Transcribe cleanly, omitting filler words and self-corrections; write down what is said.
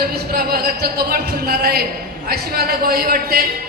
20 प्रभागाचं कमळ फुलणार आहे अशी मला ग्वाही वाटते.